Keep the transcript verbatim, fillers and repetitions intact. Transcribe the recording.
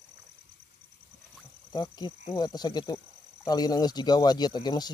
Tak kitu eta sakitu talina geus jiga wajit oge masih.